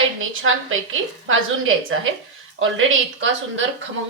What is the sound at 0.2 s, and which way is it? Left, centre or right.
A woman's voice, right.